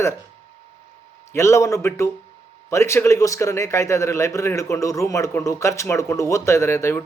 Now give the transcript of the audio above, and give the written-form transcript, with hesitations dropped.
ಎಲ್ಲವನ್ನು ಬಿಟ್ಟು ಪರೀಕ್ಷೆಗಳಿಗೋಸ್ಕರನೇ ಕಾಯ್ತಾ ಇದ್ದಾರೆ. ಲೈಬ್ರರಿ ಹಿಡ್ಕೊಂಡು, ರೂಮ್ ಮಾಡಿಕೊಂಡು, ಖರ್ಚು ಮಾಡಿಕೊಂಡು ಓದ್ತಾ ಇದ್ದಾರೆ. ದಯವಿಟ್ಟು.